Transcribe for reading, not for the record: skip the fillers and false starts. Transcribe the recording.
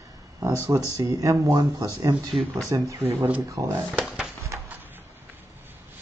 So let's see, M1 plus M2 plus M3, what do we call that?